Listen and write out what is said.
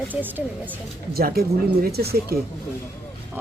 চেস্টে লেগেছে। যাকে গুলি মেরেছে সে কে?